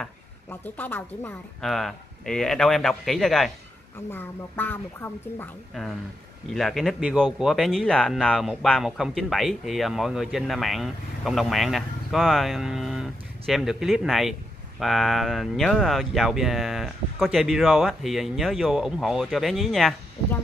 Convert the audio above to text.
Là chữ cái đầu chữ N đó. À, thì đâu em đọc kỹ ra coi. N131097. À, vậy là cái nick Bigo của bé Nhí là N131097. Thì mọi người trên mạng, cộng đồng mạng nè, có xem được cái clip này và nhớ vào có chơi Bigo á thì nhớ vô ủng hộ cho bé Nhí nha.